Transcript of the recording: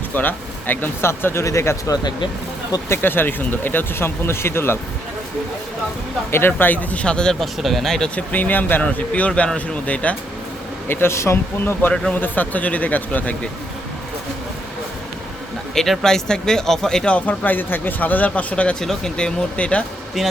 করা, একদম সাচ্চা জড়ি দিয়ে কাজ করা থাকবে। প্রত্যেকটা শাড়ি সুন্দর। এটা হচ্ছে সম্পূর্ণ সিঁদুর লাল। এটার প্রাইস দিচ্ছি 7500 টাকা না। এটা হচ্ছে প্রিমিয়াম বেনারসি, পিওর বেনারসির মধ্যে। এটা সম্পূর্ণ বডিটার মধ্যে সাচ্চা জড়ি দিয়ে কাজ করা থাকবে। না, এটার প্রাইস থাকবে অফার, এটা অফার প্রাইসে থাকবে। 7500 টাকা ছিল, কিন্তু এই মুহূর্তে এটা তিন